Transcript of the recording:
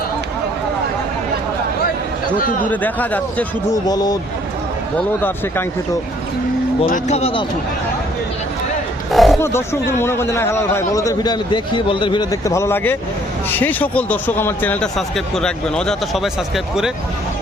যত দূরে দেখা যাচ্ছে শুধু বলদ বলদ আর সে কাঙ্ক্ষিত বলদ। কোনো দর্শক মনে করেন যে না হেলাল ভাই বলদের ভিডিও আমি দেখি, বলদের ভিডিও দেখতে ভালো লাগে, সেই সকল দর্শক আমার চ্যানেলটা সাবস্ক্রাইব করে রাখবেন। অযথা সবাই সাবস্ক্রাইব করে।